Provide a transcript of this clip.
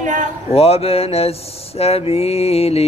وابن السبيل.